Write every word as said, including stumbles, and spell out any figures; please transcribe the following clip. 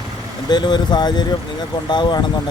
എന്തെങ്കിലും ഒരു സാഹചര്യം നിങ്ങൾക്കുണ്ടാവുകയാണെന്നുണ്ടെങ്കിൽ.